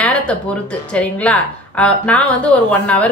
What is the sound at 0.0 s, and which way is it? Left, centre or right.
A woman's voice, centre.